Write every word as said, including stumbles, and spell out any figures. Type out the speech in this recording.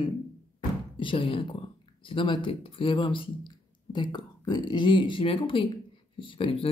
J'ai rien, quoi. C'est dans ma tête. Faut aller voir un psy. D'accord. J'ai, j'ai bien compris. Je suis pas du tout.